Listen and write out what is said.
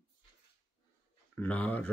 Na.